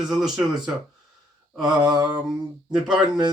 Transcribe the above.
Залишилися неправильне.